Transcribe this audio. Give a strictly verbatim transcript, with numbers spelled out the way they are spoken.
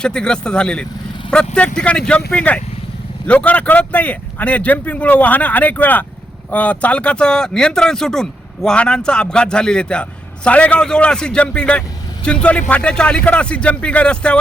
क्षतिग्रस्त झालेले आहेत. प्रत्येक ठिकाणी जम्पिंग आहे, लोकांना कळत नाहीये आणि या जम्पिंगमुळे वाहनं अनेक वेळा अ, चालकाचं नियंत्रण सुटून वाहनांचा अपघात झालेले. त्या साळेगाव जवळ अशी जम्पिंग आहे, चिंचोली फाट्याच्या अलीकडे अशी जम्पिंग आहे रस्त्यावर.